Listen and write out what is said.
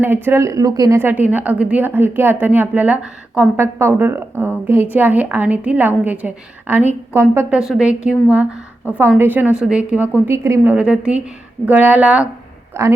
Natural look येण्यासाठी ना अगदी हलक्या हाताने आपल्याला कॉम्पॅक्ट पावडर घ्यायची आहे आणि ती लावून घ्यायची आहे. आणि कॉम्पॅक्ट असू दे किंवा फाउंडेशन असू दे किंवा कोणतीही क्रीम लावलं तर ती गळ्याला आणि.